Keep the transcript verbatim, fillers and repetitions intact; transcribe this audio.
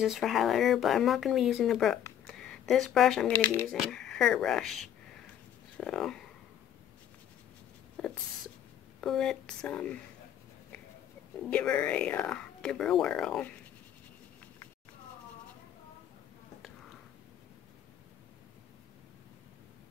This for highlighter, but I'm not going to be using the brush. This brush, I'm going to be using her brush. So let's let's um give her a uh, give her a whirl.